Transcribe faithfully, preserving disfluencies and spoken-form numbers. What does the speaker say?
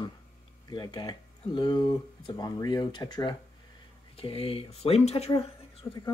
Look at that guy. Hello. It's a Von Rio Tetra, A K A a Flame Tetra, I think is what they call it.